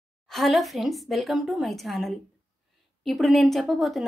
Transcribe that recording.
Hello friends, welcome to my channel. ఇప్పుడు నేను చెప్పబోతున్న